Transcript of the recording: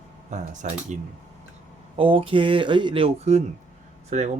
Sign in โอเค เอ้ย เร็วขึ้น แสดงว่า